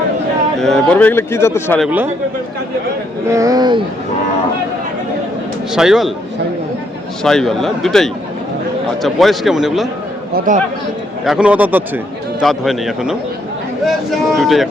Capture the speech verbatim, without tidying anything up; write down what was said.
এ, বড় ভাই, এগুলো কি জাতের সার এগুলো? সাইওয়াল? সাইওয়াল না দুটাই? আচ্ছা, বয়স কেমন এগুলো? এখনো অদাঁত যাচ্ছে, দাঁত হয়নি এখনো দুটাই।